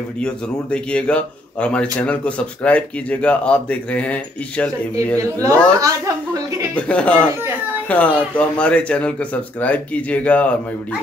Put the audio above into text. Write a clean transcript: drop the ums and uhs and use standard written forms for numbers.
Video ज़रूर देखिएगा और हमारे चैनल को सब्सक्राइब कीजिएगा। आप देख रहे हैं ईशल एवीएल व्लॉग। आज हम भूल गए। हाँ, तो हमारे चैनल को सब्सक्राइब कीजिएगा और हमारी वीडियो।